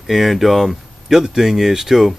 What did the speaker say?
And the other thing is too,